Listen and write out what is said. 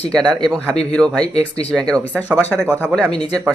Cadre এবং Habib hero ভাই x কৃষি ব্যাংকের অফিসার, সবার সাথে কথা বলে আমি নিজের।